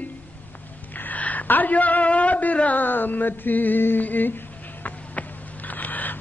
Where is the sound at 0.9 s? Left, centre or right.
Left.